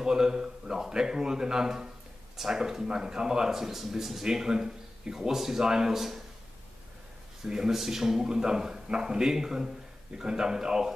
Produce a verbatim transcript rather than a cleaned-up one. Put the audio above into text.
Rolle oder auch Blackroll genannt. Ich zeige euch die mal in die Kamera, dass ihr das ein bisschen sehen könnt, wie groß die sein muss. Also ihr müsst sie schon gut unterm Nacken legen können. Ihr könnt damit auch